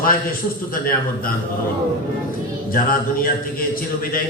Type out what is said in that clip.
সবাইকে সুস্থতা নিয়ামত দান করুন। যারা দুনিয়া থেকে চিরবিদায়।